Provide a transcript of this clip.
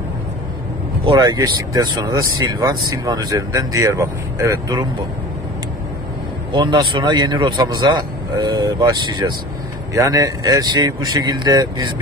Orayı geçtikten sonra da Silvan, Silvan üzerinden Diyarbakır. Evet, durum bu. Ondan sonra yeni rotamıza başlayacağız. Yani her şey bu şekilde biz.